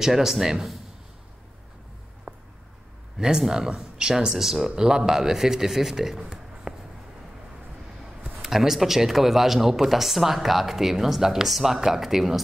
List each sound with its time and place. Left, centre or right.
0.0 s speech: centre
2.3 s a sound: centre
3.2 s speech: centre
4.3 s speech: centre
6.7 s a sound: right
8.4 s speech: centre